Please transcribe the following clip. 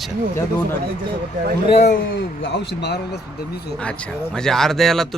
त्या दोन अडीच पुऱ्या औषध मारायला सुद्धा मीच होतो. अच्छा, म्हणजे अर्ध्याला.